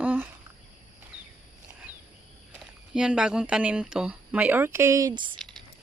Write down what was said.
Oh. Yan, bagong tanim to. May orchids.